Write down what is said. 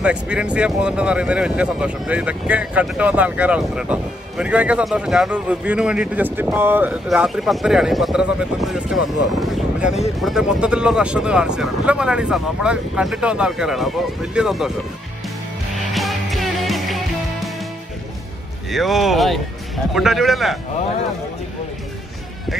Experience ചെയ്യാൻ പോകുന്നുണ്ടെന്ന് അറിയുന്നതിന് വലിയ സന്തോഷം. ഇതൊക്കെ കണ്ടിട്ട് വന്ന ആൾക്കാരാണ് കേട്ടോ. എനിക്ക് ഭയങ്കര സന്തോഷം. ഞാനൊരു റിവ്യൂവിന് വേണ്ടിയിട്ട് ജസ്റ്റ് ഇപ്പോൾ രാത്രി 10:30ആണ്. ഈ 10:30 സമയത്തൊന്ന് ജസ്റ്റ് വന്നതാണ്. അപ്പോൾ ഞാൻ ഈ ഇവിടുത്തെ മൊത്തത്തിലുള്ള റഷ് ഒന്ന് കാണിച്ചു തരാം. എല്ലാം മലയാളീസാണ്, നമ്മളെ കണ്ടിട്ട് വന്ന ആൾക്കാരാണ്. അപ്പോൾ വലിയ സന്തോഷം. അയ്യോ, ഫുഡ് അടിപൊളിയല്ലേ?